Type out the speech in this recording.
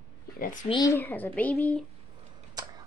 That's me as a baby.